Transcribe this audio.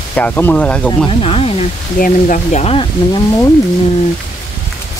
Trời có mưa lại rụng rồi. Nhỏ nhỏ này nè, về mình gọt vỏ, mình ngâm muối mình.